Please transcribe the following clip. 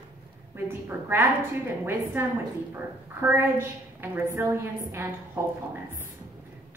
With deeper gratitude and wisdom, with deeper courage and resilience and hopefulness.